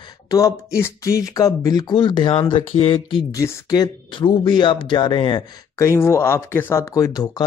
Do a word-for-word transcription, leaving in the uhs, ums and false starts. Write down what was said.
तो आप इस चीज़ का बिल्कुल ध्यान रखिए कि जिसके थ्रू भी आप जा रहे हैं कहीं वो आपके साथ कोई धोखा।